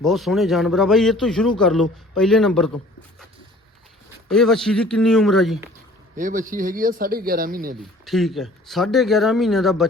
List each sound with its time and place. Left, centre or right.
0.0 s a man's voice: centre
4.3 s a man's voice: centre
6.1 s speech: right
7.8 s a man's voice: centre